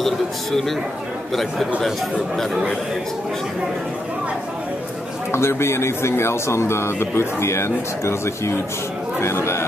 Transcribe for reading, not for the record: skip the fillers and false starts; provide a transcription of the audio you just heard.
A little bit sooner, but I couldn't have asked for a better way to exit Chamber. Will there be anything else on the booth at the end? Because I was a huge fan of that.